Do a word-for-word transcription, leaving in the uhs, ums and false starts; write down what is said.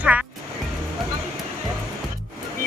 คะ